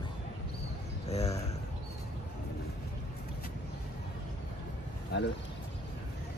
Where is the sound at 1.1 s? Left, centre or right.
Centre.